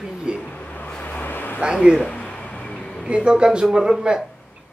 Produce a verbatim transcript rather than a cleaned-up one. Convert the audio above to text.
Piye? Lah nggih. Kita kan sumerep mek.